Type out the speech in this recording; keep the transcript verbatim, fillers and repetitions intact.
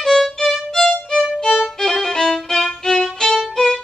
(no speech)